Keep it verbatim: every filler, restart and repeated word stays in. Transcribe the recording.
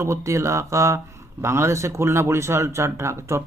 এলাকা, বাংলাদেশে খুলনা, বরিশাল,।